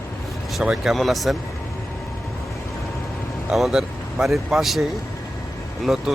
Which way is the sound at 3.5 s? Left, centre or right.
Centre.